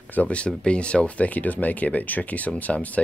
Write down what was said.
Because obviously being so thick, it does make it a bit tricky sometimes.